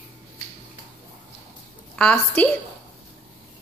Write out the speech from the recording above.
Asti.